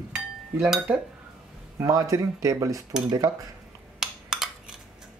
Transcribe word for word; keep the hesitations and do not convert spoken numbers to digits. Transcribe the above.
ඊළඟට මාජරින් table spoon දෙකක්.